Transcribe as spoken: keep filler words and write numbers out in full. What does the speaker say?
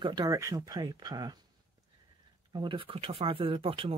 Got directional paper. I would have cut off either the bottom or